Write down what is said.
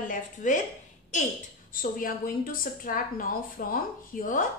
Left with 8. So we are going to subtract now from here.